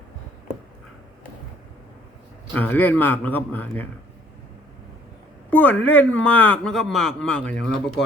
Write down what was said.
เล่นหมากนะครับ เนี่ย เปื้อนเล่นหมากนะครับ หมาก หมากอะหยัง ลองไปก่อ